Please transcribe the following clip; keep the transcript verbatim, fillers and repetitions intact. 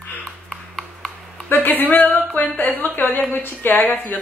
Lo que sí me he dado cuenta es lo que odia Gucci que haga si yo.